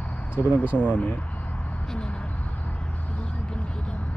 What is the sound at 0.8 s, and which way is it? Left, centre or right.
Speech, left.